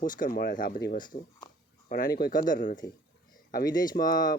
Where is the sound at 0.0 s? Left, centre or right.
Left.